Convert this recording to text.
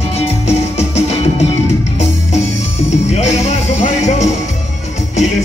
Y hoy nomás, compadrito. Y les